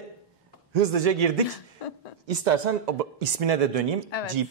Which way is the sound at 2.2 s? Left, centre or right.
Right.